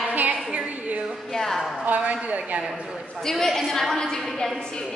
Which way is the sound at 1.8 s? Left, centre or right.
Right.